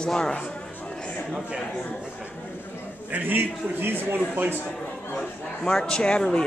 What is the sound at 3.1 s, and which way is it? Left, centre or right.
A man's voice, right.